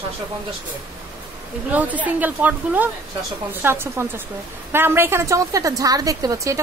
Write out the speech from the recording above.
750 করে। এগুলো হচ্ছে সিঙ্গেল পটগুলো 750 করে। ভাই আমরা এখানে চমৎকার একটা ঝাড় দেখতে পাচ্ছি, এটা।